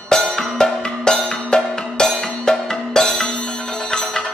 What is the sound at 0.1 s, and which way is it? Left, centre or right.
Music, centre.